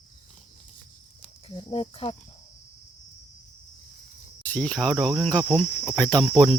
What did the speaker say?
เกิดเลิกคัก สีขาวดอกหนึ่งครับผม เอาไปตำป่น